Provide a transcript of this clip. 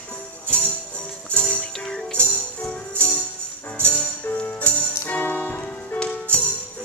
Really dark.